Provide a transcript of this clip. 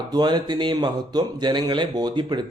അധ്വാനത്തിന്റെയും മഹത്വം ജനങ്ങളെ ബോധ്യപ്പെടുത്തി.